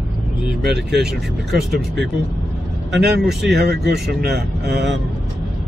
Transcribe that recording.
The medication from the customs people, and then we'll see how it goes from there.